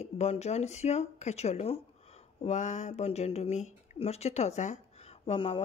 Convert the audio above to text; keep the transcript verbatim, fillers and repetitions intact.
بانجان سیاه، کچالو و بانجان رومی، مرچ تازه و مواد.